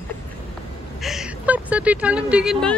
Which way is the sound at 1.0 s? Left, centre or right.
Centre.